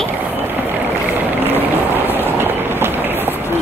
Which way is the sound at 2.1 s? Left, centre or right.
Right.